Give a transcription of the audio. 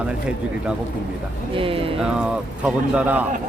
해주리라고 봅니다. 예. 더군다나.